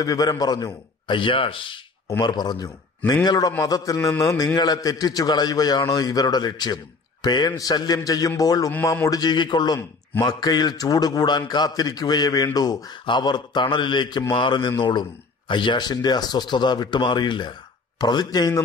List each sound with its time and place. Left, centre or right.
0.0 s a man's voice: left
0.7 s speech: left
2.2 s a man's voice: left
4.6 s a man's voice: left
13.0 s speech: left
17.9 s a man's voice: left